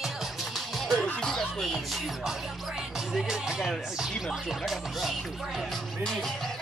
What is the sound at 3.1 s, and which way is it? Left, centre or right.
Speech, centre.